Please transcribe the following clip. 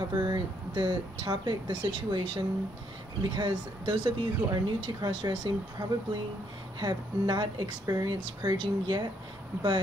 Cover the topic, the situation, because those of you who are new to crossdressing probably have not experienced purging yet, but